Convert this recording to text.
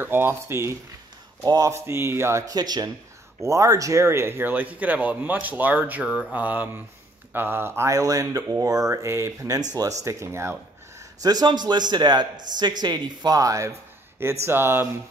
Off the kitchen. Large area here, like you could have a much larger island or a peninsula sticking out. So this home's listed at $685. It's